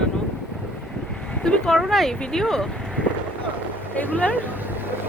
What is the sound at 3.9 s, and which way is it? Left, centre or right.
Speech, left.